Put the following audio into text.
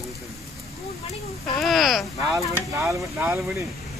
3 மணிக்கு. 4 மணி, 4 மணி, 4 மணி.